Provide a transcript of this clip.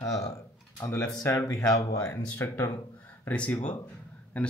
On the left side we have instructor receiver, and